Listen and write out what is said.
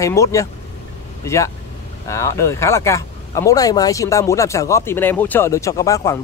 21 nhá. Được chưa? Đó, đời khá là cao. Mẫu này mà anh chị chúng ta muốn làm trả góp thì bên em hỗ trợ được cho các bác khoảng.